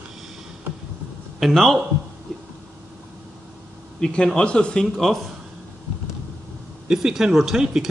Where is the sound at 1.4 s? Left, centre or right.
Centre.